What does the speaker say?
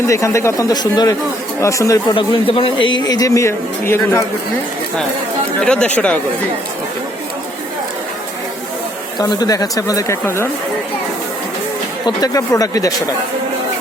কিন্তু এখান থেকে অত্যন্ত সুন্দর সুন্দর প্রোডাক্টগুলো নিতে পারেন। এই এই যে ইয়েগুলো, হ্যাঁ, এটাও 150 টাকা করে। ওকে, তো আমি একটু দেখাচ্ছি আপনাদেরকে এক নজর। প্রত্যেকটা প্রোডাক্টই 150 টাকা।